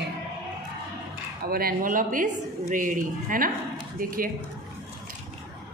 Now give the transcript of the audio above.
Our envelope is ready, है ना। देखिए।